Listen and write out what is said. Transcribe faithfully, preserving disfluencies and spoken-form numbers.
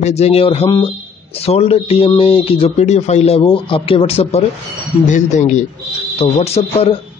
भेजेंगे और हम sold T M A की जो P D F file है वो आपके व्हाट्सएप पर भेज देंगे। तो व्हाट्सएप पर।